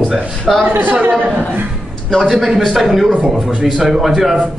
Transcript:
There. No, I did make a mistake on the order form, unfortunately, so I do have